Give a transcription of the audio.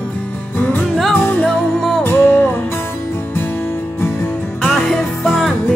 No, no more. I have finally.